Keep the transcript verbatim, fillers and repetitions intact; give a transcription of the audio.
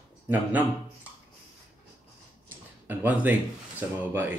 Nam nam. And one thing sa mga babae,